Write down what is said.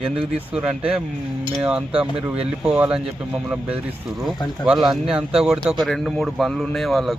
ఎందుకు తీస్తుర్రు అంటే మేము అంతా మీరు వెళ్ళిపోవాలని చెప్పి మమ్మల్ని బెదిరిస్తుర్రు. వాళ్ళు అన్ని అంతా కొడితే ఒక 2-3 బండ్లు ఉన్నాయి వాళ్ళకు.